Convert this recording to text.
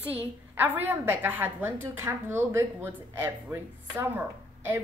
See, Avery and Becca had went to Camp Little Big Woods every summer.